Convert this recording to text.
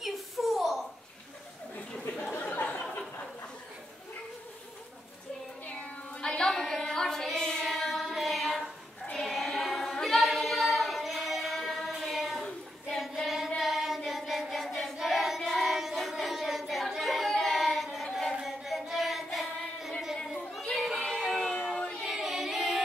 You fool! I love a good car chase. Get out of the way!